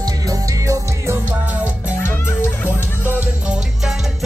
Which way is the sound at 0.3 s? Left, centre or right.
Right.